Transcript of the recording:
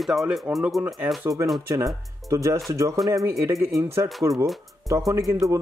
তাহলে অন্য কোনো অ্যাপস ওপেন হচ্ছে না। তো জাস্ট যখনই আমি এটাকে ইনসার্ট করব তখনই কিন্তু।